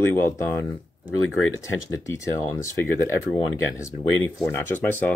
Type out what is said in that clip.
Really well done. Really great attention to detail on this figure that everyone, again, has been waiting for, not just myself.